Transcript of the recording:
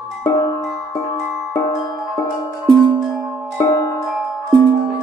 (no speech)